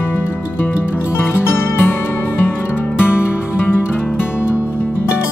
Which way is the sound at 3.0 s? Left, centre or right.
Left.